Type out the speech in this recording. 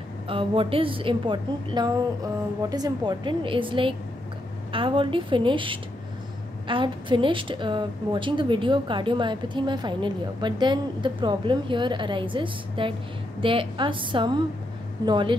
What is important now, what is important is like I had finished watching the video of cardiomyopathy in my final year, but then the problem here arises that there are some knowledge.